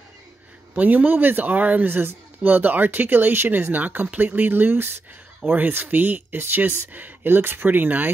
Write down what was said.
When you move his arms, well, the articulation is not completely loose, or his feet. It's just, it looks pretty nice.